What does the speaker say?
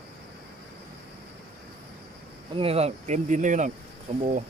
มันนี่เต็มดินเลยพี่น้อง ส้มโอ